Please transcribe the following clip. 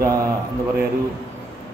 എന്താ പറയുക, ഒരു.